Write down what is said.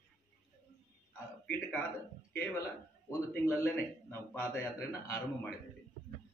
ಆ ಪೀಠಕ್ಕಾದ ಕೇವಲ ಒಂದು ತಿಂಗಳಲ್ಲೇ ನಾವು ಪಾದಯಾತ್ರೆಯನ್ನು ಆರಂಭ ಮಾಡಿದ್ದೇವೆ.